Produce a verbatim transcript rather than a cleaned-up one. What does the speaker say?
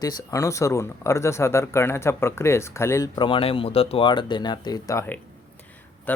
अनुसरून अर्ज सादर करण्याच्या प्रक्रियेस खालीलप्रमाणे मुदतवाढ देण्यात येत आहे. तर.